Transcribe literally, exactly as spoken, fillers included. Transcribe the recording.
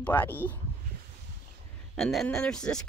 Buddy. And then there's this.